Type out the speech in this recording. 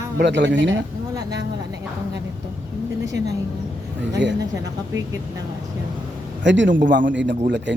Wala talagang hininga? Wala na itong ganito. Hindi na siya nahinga. Ay, Ganyan na siya, nakapikit na nga siya. Ay, di nung bumangon, eh, nagulat kayo.